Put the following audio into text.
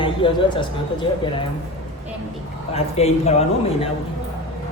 આવી ગયો છો, ચશ્મા તો છે પેલા એમ. આજ પહેરીને ફરવાનું મહિના સુધી.